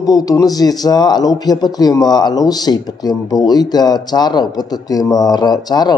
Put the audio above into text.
Bô taona zy cha a lôphiapa tlyma, a lôseipa tlyma bô ei ta, châ ropa ta tlyma, châ ro.